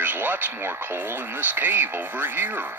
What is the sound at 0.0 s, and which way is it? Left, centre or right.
Speech, right.